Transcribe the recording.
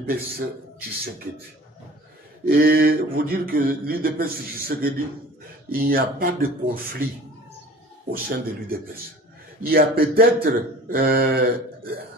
L'UDPS Tshisekedi. Et vous dire que l'UDPS Tshisekedi, il n'y a pas de conflit au sein de l'UDPS. Il y a peut-être